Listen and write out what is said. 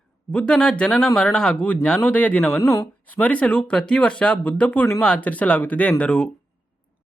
ಬುದ್ಧನ ಜನನ, ಮರಣ ಹಾಗೂ ಜ್ಞಾನೋದಯ ದಿನವನ್ನು ಸ್ಮರಿಸಲು ಪ್ರತಿ ವರ್ಷ ಬುದ್ಧ ಪೂರ್ಣಿಮಾ ಆಚರಿಸಲಾಗುತ್ತದೆ ಎಂದರು.